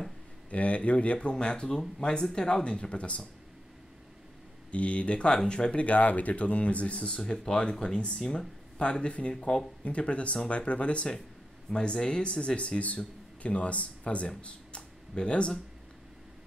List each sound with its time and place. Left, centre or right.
0.5 s speech: left
4.6 s speech: left